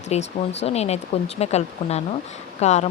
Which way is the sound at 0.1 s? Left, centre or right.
Left.